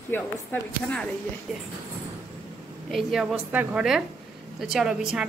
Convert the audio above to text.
কি অবস্থা বিছানা, আর এই যে অবস্থা ঘরের। তো চলো বিছানা।